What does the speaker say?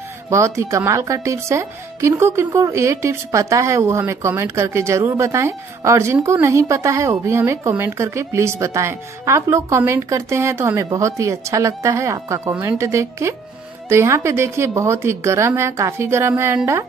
बहुत ही कमाल का टिप्स है। किनको किनको ये टिप्स पता है वो हमें कमेंट करके जरूर बताएं, और जिनको नहीं पता है वो भी हमें कमेंट करके प्लीज बताएं। आप लोग कमेंट करते हैं तो हमें बहुत ही अच्छा लगता है आपका कमेंट देख के। तो यहाँ पे देखिए बहुत ही गर्म है, काफी गर्म है अंडा।